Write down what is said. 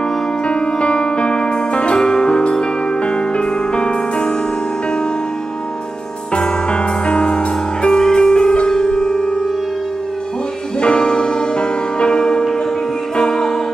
Hoy veo.